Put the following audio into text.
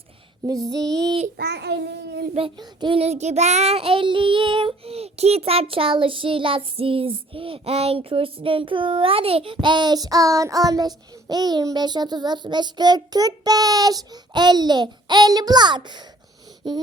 Müziği ben 50'yim. Gördüğünüz gibi ben 50'yim. Gitar çalışıyla siz en kürsünün hadi 5, 10, 15, 25, 30, 35, 40, 45, 50, 50 blok.